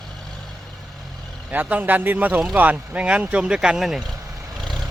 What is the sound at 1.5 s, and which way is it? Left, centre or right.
Speech, right.